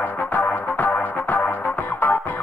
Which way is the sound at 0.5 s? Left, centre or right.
Left.